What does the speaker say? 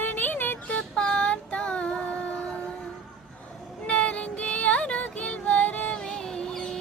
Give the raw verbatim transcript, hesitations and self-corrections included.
நினைத்து பார்த்தால் நெருங்கி அருகில் வரவே.